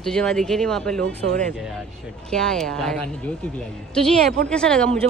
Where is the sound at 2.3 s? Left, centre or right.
Centre.